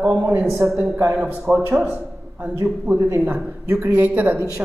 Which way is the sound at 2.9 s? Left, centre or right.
Right.